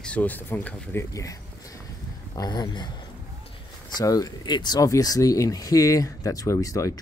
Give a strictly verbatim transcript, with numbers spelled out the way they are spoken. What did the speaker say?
Exhaust, I've uncovered it, yeah. Um, so it's obviously in here. That's where we started.